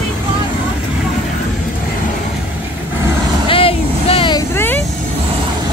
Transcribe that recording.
1, 2, 3.